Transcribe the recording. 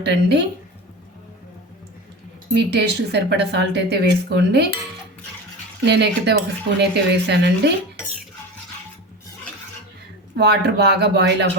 అండి. మీ టేస్ట్కి సరిపడా సాల్ట్ అయితే వేసుకోండి. నేనైతే ఒక స్పూన్ అయితే వేసానండి. వాటర్ బాగా బాయిల్ అవ్వాలి.